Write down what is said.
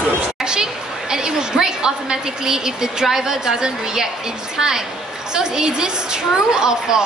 Crashing, and it will brake automatically if the driver doesn't react in time. So is this true or false?